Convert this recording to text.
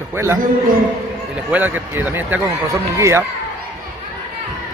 Escuela. Y la escuela que también está con el profesor Munguía.